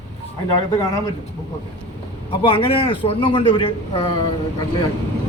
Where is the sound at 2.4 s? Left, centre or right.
Centre.